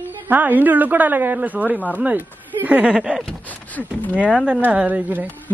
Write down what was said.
ആ ഇതിന്റെ ഉള്ളിൽ കൂടെ അല്ലേ കയറില്ല, സോറി മറന്നുപോയി. ഞാൻ തന്നെ ആലോചിക്കണേ.